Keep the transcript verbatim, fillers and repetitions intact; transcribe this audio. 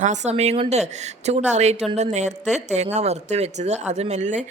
ആ സമയം കൊണ്ട് ചൂടാറിയിട്ടുണ്ട് നേരത്തെ തേങ്ങ വറുത്ത് വെച്ചത്. അത് മെല്ലെ.